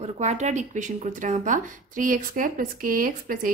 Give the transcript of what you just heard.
ஒரு quadratic equation கொடுத்துட்டாங்கப்பா. 3x square plus kx plus.